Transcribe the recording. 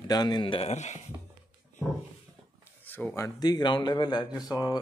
Done in there. So at the ground level, as you saw,